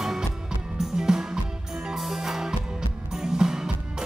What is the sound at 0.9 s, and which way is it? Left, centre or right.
Music, centre.